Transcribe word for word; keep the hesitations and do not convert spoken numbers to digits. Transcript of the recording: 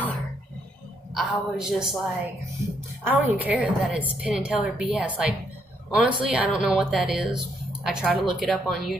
I was just like, I don't even care that it's Penn and Teller B S. Like, honestly, I don't know what that is. I try to look it up on YouTube.